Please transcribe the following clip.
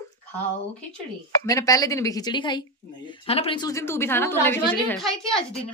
खाओ खिचड़ी। मैंने पहले दिन भी खिचड़ी खाई है ना प्रिंस, उस दिन तू भी था ना, तूने भी खिचड़ी खाई थी आज दिन।